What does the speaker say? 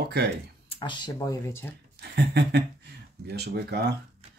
Okej. Aż się boję, wiecie. Bierz łyka.